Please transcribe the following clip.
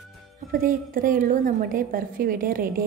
അപ്പോൾ ഇത് ഇത്രയേ ഉള്ളൂ, നമ്മുടെ ബർഫി ഇവിടെ റെഡി.